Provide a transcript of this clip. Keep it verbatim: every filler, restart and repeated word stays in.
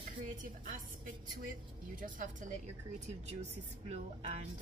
Creative aspect to it. You just have to let your creative juices flow and